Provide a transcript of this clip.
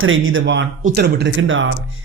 நீதவான் உத்தரவிட்டிருக்கின்றார்.